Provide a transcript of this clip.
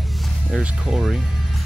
There's Corey.